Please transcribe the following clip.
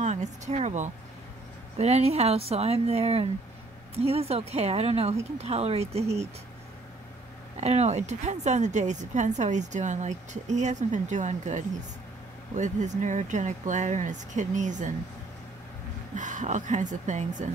It's terrible. But anyhow, so I'm there, and he was okay. I don't know. He can tolerate the heat. I don't know. It depends on the days. It depends how he's doing. Like, he hasn't been doing good. He's with his neurogenic bladder and his kidneys and all kinds of things. And